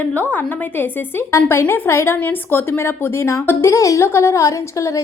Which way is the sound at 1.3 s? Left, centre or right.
Left.